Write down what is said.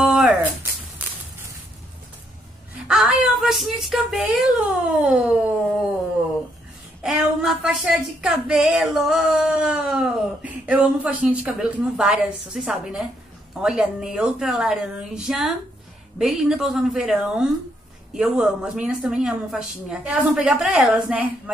Ai, é uma faixinha de cabelo! É uma faixa de cabelo! Eu amo faixinha de cabelo, tenho várias, vocês sabem, né? Olha, neutra, laranja, bem linda pra usar no verão. E eu amo, as meninas também amam faixinha. Elas vão pegar pra elas, né?